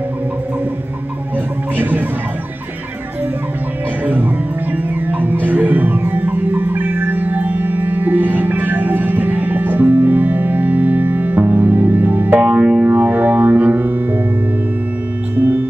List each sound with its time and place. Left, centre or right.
1.8 s speech: right
4.0 s music: right
12.4 s music: centre
12.9 s music: right